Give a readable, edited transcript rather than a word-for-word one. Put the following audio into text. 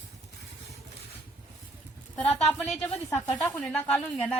तर आता आपण याच्यामध्ये साखर टाकून आहे ना कालून घेणार.